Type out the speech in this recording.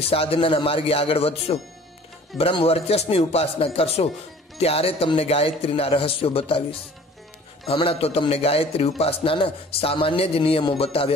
સાધનાના માર્ગે આગળ વધશો, બ્રહ્મ વર્ચસની ઉપાસના કરશો, ત્યારે તમને ગાયત્રીના રહસ્યો બતાવીશ. હમણાં તો તમને ગાયત્રી ઉપાસનાના સામાન્ય જ નિયમો બતાવ્યા.